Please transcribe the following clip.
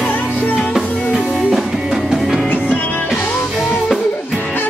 'Cause I'm a lover.